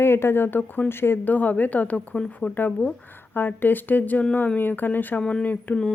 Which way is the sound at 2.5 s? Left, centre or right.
Left.